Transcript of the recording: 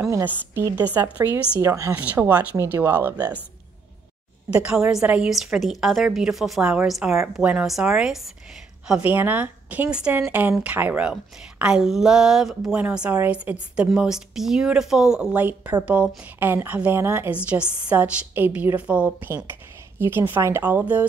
I'm going to speed this up for you so you don't have to watch me do all of this. The colors that I used for the other beautiful flowers are Buenos Aires, Havana, Kingston, and Cairo. I love Buenos Aires. It's the most beautiful light purple, and Havana is just such a beautiful pink. You can find all of those